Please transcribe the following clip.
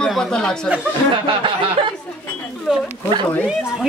पत्ता लाग्छ। खोजौँ है।